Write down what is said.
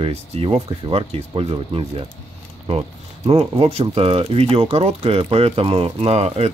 То есть его в кофеварке использовать нельзя. Вот. Ну, в общем-то, видео короткое, поэтому на